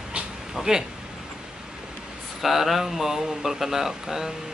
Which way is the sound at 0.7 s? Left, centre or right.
Centre.